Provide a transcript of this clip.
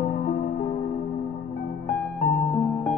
(no speech)